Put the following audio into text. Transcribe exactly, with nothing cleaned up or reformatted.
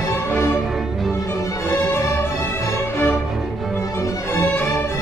(no speech)